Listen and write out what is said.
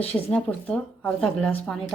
शिजण्यापुरतं अर्धा ग्लास पाणी.